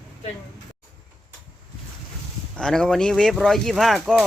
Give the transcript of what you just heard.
นะครับวันนี้เวฟ125ก็